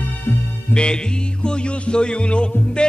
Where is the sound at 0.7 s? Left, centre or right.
Left.